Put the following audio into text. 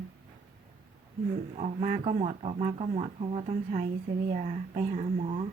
ออกมาก็หมด ออกมาก็หมด เพราะว่าต้องใช้ซื้อยาไปหาหมอ